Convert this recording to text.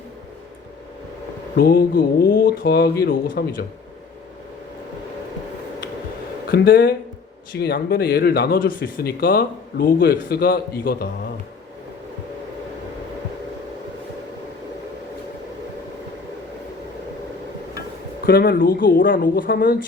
로그 5 더하기 로그 3이죠. 근데 지금 양변에 얘를 나눠줄 수 있으니까 로그 x가 이거다. 그러면 로그 5랑 로그 3은